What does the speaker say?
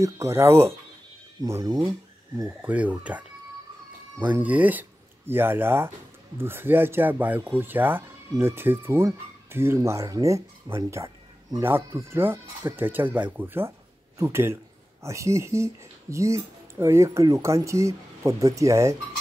करावं म्हणून मोकळे होतात. म्हणजेच याला दुसऱ्याच्या बायकोच्या नथेतून तीर मारणे म्हणतात. नाक तुटलं तर त्याच्याच बायकोचं तुटेल, अशी ही जी एक लोकांची पद्धती आहे.